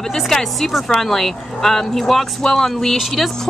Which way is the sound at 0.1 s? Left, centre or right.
Centre.